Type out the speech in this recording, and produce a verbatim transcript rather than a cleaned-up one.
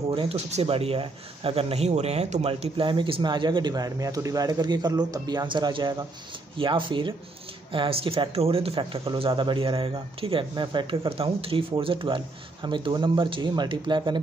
हो रहे हैं तो सबसे बढ़िया है, अगर नहीं हो रहे हैं तो मल्टीप्लाई में किस में आ जाएगा, डिवाइड में, या तो डिवाइड करके कर लो तब भी आंसर आ जाएगा, या फिर इसके फैक्टर हो रहे हैं तो फैक्टर कर लो, ज़्यादा बढ़िया रहेगा। ठीक है, मैं फैक्टर करता हूँ, थ्री फोर ज़ा ट्वेल्व, हमें दो नंबर चाहिए मल्टीप्लाई करने।